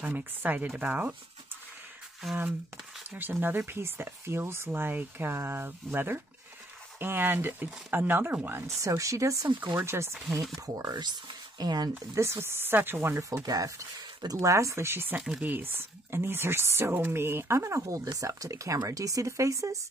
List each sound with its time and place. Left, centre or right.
0.0 s speech: right
3.1 s speech: right
8.6 s speech: right
10.8 s speech: right
12.1 s speech: right
13.2 s speech: right
15.1 s speech: centre
15.5 s speech: right